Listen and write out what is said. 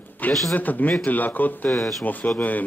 יש איזו תדמית ללהקות שמופיעות.